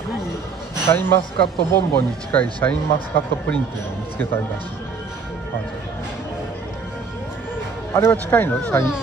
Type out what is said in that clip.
シャインマスカットボンボンに近いシャインマスカットプリンっていうのを見つけたらしい。あれは近いの？シャイン。